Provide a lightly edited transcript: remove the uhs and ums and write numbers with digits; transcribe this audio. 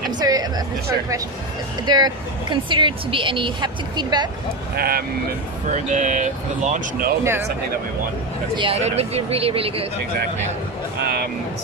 I'm sorry, sorry question. There considered to be any haptic feedback? For the launch, no, but it's something that we want. Yeah, that would be really, really good. Exactly.